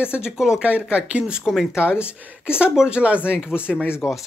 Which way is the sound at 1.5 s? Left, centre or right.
Centre.